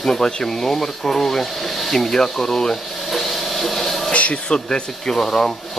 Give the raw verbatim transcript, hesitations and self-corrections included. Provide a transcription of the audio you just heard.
Ми бачимо номер корови, ім'я корови. шістсот десять кілограмів.